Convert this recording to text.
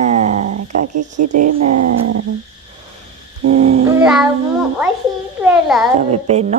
Có cái khi đấy nè. Có bị bên nó.